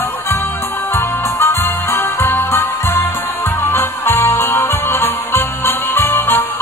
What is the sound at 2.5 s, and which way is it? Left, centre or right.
Music, left.